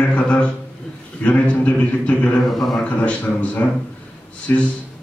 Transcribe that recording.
Kadar yönetimde birlikte görev yapan arkadaşlarımıza, siz